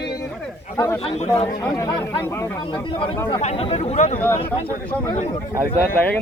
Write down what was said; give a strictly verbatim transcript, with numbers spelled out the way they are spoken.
আচ্ছা, টাকা।